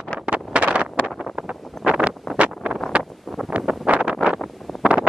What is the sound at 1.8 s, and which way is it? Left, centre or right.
Wind noise, centre.